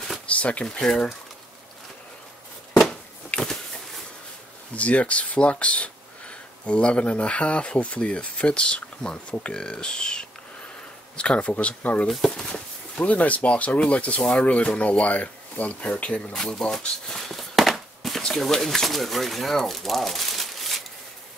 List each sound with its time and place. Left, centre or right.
0.3 s speech: left
0.7 s speech: centre
3.3 s a sound: left
4.7 s speech: left
12.1 s speech: centre
12.4 s speech: centre
16.3 s a sound: centre
18.2 s speech: centre